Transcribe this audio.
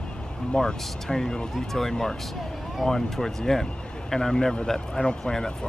marks, tiny little detailing marks on towards the end. And I'm never that, I don't plan that far.